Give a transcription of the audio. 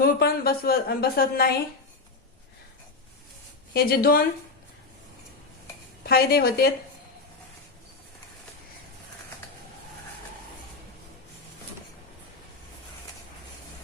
धूळ पण बसत नाही. हे जे दोन फायदे होते.